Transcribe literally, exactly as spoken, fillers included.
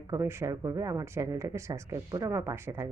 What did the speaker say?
Comment, share করবে, আমার চ্যানেলটাকে সাবস্ক্রাইব করে আমার পাশে থাকবে।